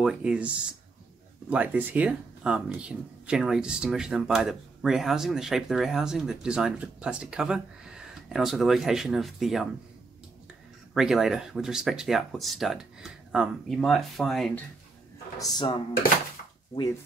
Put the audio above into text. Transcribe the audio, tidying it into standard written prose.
Is like this here. You can generally distinguish them by the rear housing, the shape of the rear housing, the design of the plastic cover, and also the location of the regulator with respect to the output stud. You might find some with